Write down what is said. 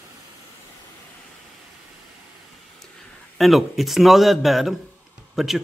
And look, it's not that bad, but you